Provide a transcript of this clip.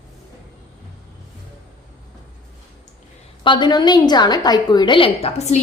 11 ഇഞ്ചാണ് കൈക്കുഴിയുടെ ലെങ്ത്. അപ്പൊ